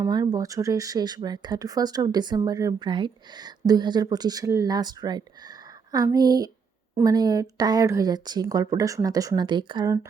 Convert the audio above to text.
আমার বছরের শেষ ব্রাইড, 31st of ডিসেম্বরের ব্রাইড, 2025 সালের লাস্ট ব্রাইড। আমি মানে টায়ার্ড হয়ে যাচ্ছি গল্পটা শোনাতে শোনাতেই, কারণ।